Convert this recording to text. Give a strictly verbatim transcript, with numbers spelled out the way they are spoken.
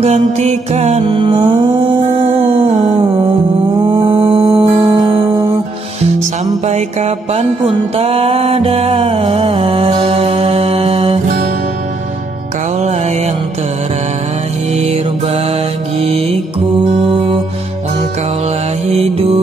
Menggantikanmu. Sampai kapanpun tak ada. Kaulah yang terakhir bagiku, engkaulah hidup.